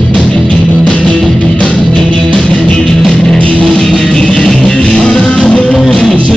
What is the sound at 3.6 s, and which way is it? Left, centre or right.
Music, centre.